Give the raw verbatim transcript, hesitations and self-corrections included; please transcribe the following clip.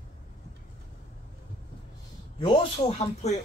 요소 한 포에.